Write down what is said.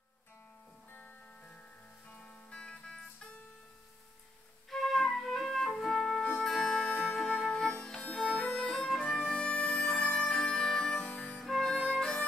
(no speech)